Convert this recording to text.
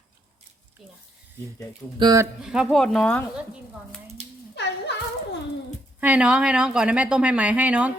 จริงอ่ะ กินแกะกุ้ง เกิดข้าวโพดน้อง ก็กินก่อนไง ให้น้องให้น้องก่อนนะแม่ต้มให้ไหมให้น้อง